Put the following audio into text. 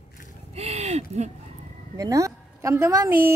Gana. Come to mommy.